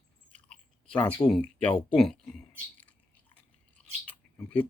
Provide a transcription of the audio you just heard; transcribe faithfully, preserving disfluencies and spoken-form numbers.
ซากุ้งเจียวกุ้ง น้ำพริก